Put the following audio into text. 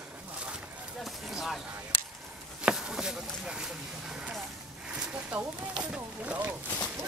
入到咩？嗰度好。